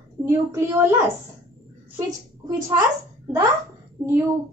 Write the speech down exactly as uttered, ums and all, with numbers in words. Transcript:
Nucleolus, which which has the